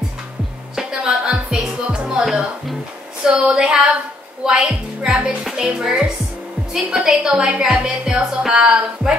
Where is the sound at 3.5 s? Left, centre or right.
Centre.